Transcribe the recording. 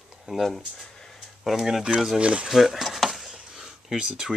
And then what I'm going to do is I'm going to put, here's the tweezer.